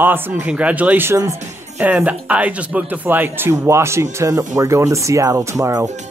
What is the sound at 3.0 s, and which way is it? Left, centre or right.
Speech, right.